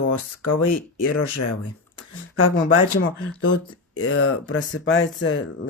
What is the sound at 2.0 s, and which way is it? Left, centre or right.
Speech, left.